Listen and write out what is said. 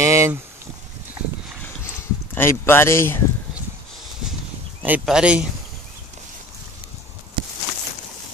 Man. Hey, buddy. Hey, buddy.